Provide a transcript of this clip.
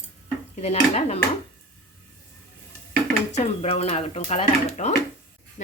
இது நல்லா நம்ம கொஞ்சம் ப்ரௌன் ஆகட்டும், கலர் ஆகட்டும்.